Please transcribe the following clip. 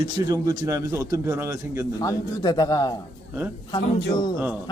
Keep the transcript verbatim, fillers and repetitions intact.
며칠 정도 지나면서 어떤 변화가 생겼는데? 삼 주 되다가 어? 삼 주. 어.